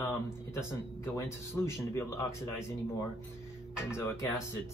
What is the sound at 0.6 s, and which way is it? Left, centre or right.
A man's voice, centre.